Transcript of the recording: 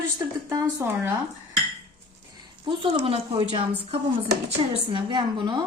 Karıştırdıktan sonra buzdolabına koyacağımız kabımızın içerisine ben bunu